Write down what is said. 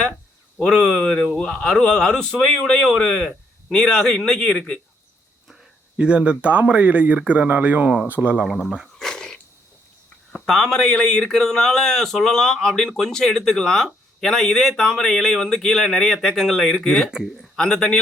ஒரு அறுசுவையுடைய ஒரு நீராக இன்னைக்கு இருக்குது. இது அந்த தாமரை இலை இருக்கிறனாலையும் சொல்லலாமா நம்ம? தாமரை இலை இருக்கிறதுனால சொல்லலாம் அப்படின்னு கொஞ்சம் எடுத்துக்கலாம். ஏன்னா இதே தாமரை இலை வந்து கீழே நிறைய தேக்கங்கள்ல இருக்கு. அந்த தண்ணி.